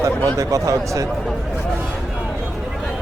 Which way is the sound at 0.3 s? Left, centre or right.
Right.